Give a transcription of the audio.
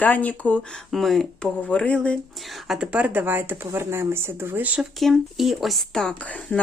Таніку ми поговорили. А тепер давайте повернемося до вишивки. І ось так.